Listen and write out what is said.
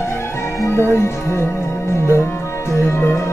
泣いて泣いて。